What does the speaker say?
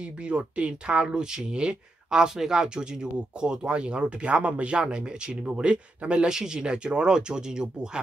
ပြီးတော့တင်ထားလို့ရှိရင် အာဆင်နယ်ကဂျိုဂျင်ညိုကိုခေါ်သွားရင်ငါတို့တပြားမှမရနိုင်မယ့်အခြေအနေမျိုးပေါ့လေ။ဒါပေမဲ့လက်ရှိချိန်နဲ့ကျွန်တော်တော့ဂျိုဂျင်ညိုပို